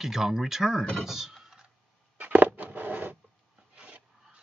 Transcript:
Donkey Kong Returns.